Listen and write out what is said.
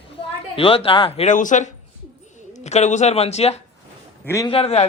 ఇగో ఇక్కడ కూర్చోరు, ఇక్కడ కూర్చోరు మంచిగా. Green colour.